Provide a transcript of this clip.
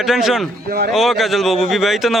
Tension. ও কাজল বাবু, বিবাহিত না?